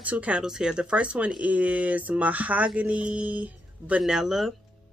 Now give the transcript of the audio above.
Two candles here. The first one is Mahogany Vanilla.